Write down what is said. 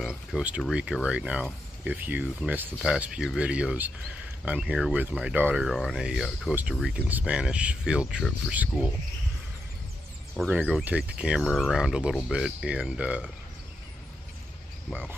Costa Rica right now. If you've missed the past few videos, I'm here with my daughter on a Costa Rican Spanish field trip for school. We're going to go take the camera around a little bit and, well,